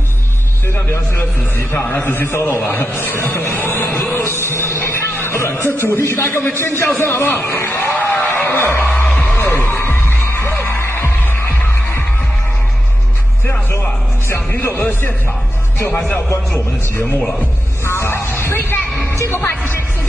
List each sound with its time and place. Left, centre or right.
1.6 s a man's voice: left
5.4 s a man's voice: left
8.5 s music: left
13.5 s music: left
16.3 s a man's voice: left
17.8 s a sound: left
19.1 s music: left